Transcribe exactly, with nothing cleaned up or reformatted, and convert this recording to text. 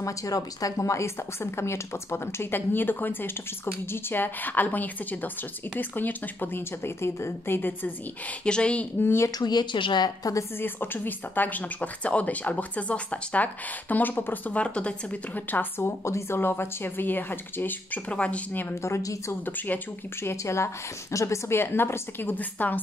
Macie robić, tak? Bo ma, jest ta ósemka mieczy pod spodem, czyli tak nie do końca jeszcze wszystko widzicie albo nie chcecie dostrzec. I tu jest konieczność podjęcia tej, tej, tej decyzji. Jeżeli nie czujecie, że ta decyzja jest oczywista, tak? Że na przykład chcę odejść albo chcę zostać, tak? To może po prostu warto dać sobie trochę czasu, odizolować się, wyjechać gdzieś, przeprowadzić, nie wiem, do rodziców, do przyjaciółki, przyjaciela, żeby sobie nabrać takiego dystansu.